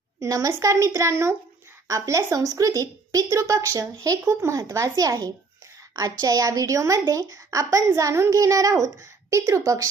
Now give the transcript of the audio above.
नमस्कार मित्रांनो, आपल्या संस्कृतीत पितृपक्ष हे खूप महत्त्वाचे आहे. आजच्या या व्हिडिओमध्ये आपण जाणून घेणार आहोत पितृपक्ष.